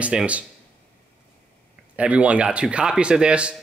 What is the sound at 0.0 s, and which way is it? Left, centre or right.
Speech, right.